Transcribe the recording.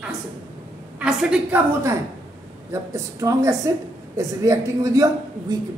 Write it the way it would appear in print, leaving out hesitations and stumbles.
Acid. Acidic कब होता है? जब strong acid is reacting with your weak.